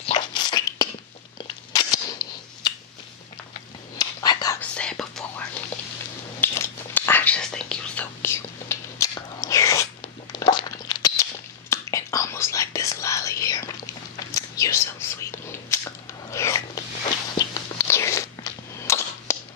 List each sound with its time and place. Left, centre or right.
0.0 s a sound: centre
1.7 s cap gun: centre
4.0 s whispering: centre
4.6 s whispering: centre
17.4 s biting: centre